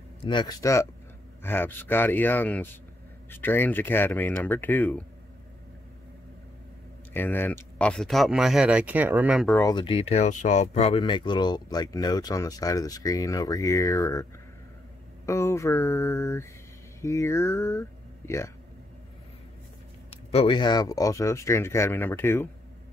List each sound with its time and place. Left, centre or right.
0.2 s speech: centre
7.2 s speech: centre
9.5 s speech: centre
15.2 s speech: centre
20.2 s speech: left